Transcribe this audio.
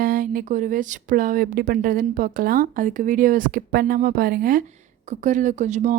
இன்றைக்கி ஒரு வெஜ் புலாவ் எப்படி பண்ணுறதுன்னு பார்க்கலாம். அதுக்கு வீடியோவை ஸ்கிப் பண்ணாமல் பாருங்கள். குக்கரில் கொஞ்சமாக